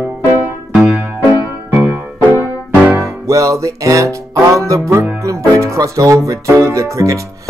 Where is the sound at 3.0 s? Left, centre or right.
Right.